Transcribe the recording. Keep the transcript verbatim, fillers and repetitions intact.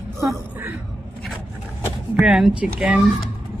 Grand chicken.